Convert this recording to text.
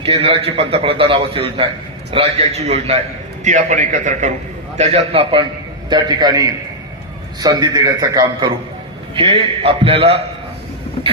केंद्राची पंतप्रधान आवास योजना आहे, राज्याची योजना आहे, ती आपण एकत्र करू. त्याच्यातनं आपण त्या ठिकाणी संधी देण्याचं काम करू. हे आपल्याला.